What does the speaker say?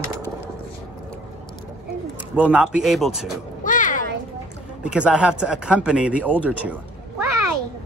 Will not be able to. Why? Because I have to accompany the older two. Why?